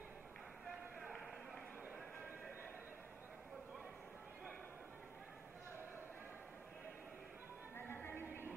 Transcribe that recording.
На татами 3.